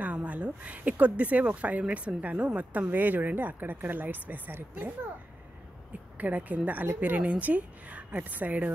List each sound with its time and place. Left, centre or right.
0.0 s speech: right
6.1 s speech: right